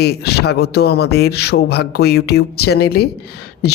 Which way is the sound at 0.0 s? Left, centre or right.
Left.